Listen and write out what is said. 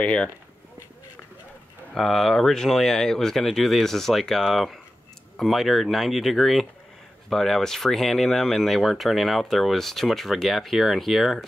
Right here. Originally I was going to do these as like a mitered 90 degree, but I was freehanding them and they weren't turning out. There was too much of a gap here and here,